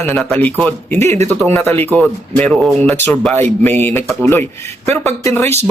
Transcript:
Na natalikod. Hindi totoong natalikod. Merong nag-survive, may nagpatuloy. Pero pag tinrace